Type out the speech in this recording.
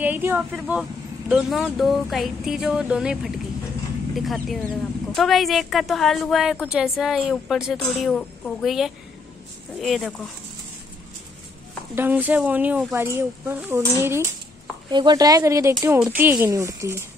गई थी और फिर वो दोनों दो काइट थी जो दोनों ही फट गई। दिखाती हूँ मैं आपको। तो गाइस एक का तो हाल हुआ है कुछ ऐसा, ये ऊपर से थोड़ी हो गई है, ये देखो ढंग से वो नहीं हो पा रही है, ऊपर उड़ नहीं रही। एक बार ट्राई करके देखती हूँ उड़ती है कि नहीं उड़ती है।